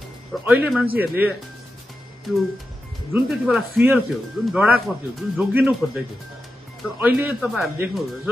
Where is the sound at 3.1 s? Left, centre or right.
Centre.